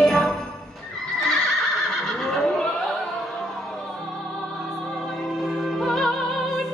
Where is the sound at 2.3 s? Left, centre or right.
Centre.